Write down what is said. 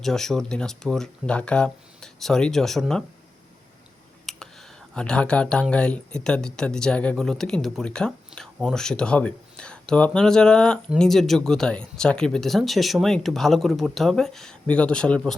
Jessore, Dinajpur, Dhaka, sorry Jessore না, ঢাকা, টাঙ্গাইল ইত্যাদি ইত্যাদি জায়গাগুলোতে কিন্তু পরীক্ষা অনুষ্ঠিত হবে। তো আপনারা যারা নিজের যোগ্যতায় চাকরি পেতে চান, সে সময় একটু ভালো করে পড়তে হবে। বিগত সালের প্রশ্ন।